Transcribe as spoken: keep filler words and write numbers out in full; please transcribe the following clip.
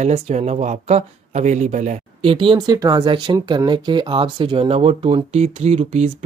Balance जो है ना वो आपका अवेलेबल है। A T M से ट्रांजैक्शन करने के आपसे जो है ना वो twenty three rupees.